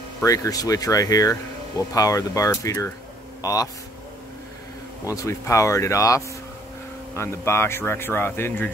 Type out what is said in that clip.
Breaker switch right here will power the Barfeeder off. Once we've powered it off, on the Bosch Rexroth